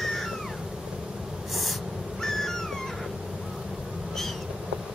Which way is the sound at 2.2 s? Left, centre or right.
Centre.